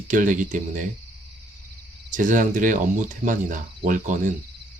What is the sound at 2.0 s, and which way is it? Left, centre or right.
Speech, right.